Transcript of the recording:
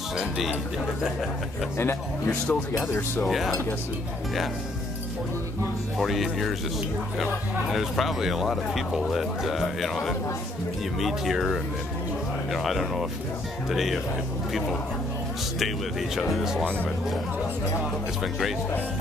Indeed. And you're still together, so yeah. I guess. Yeah. 48 years is, you know, and there's probably a lot of people that, you know, that you meet here, and you know, I don't know if today if people stay with each other this long, but it's been great.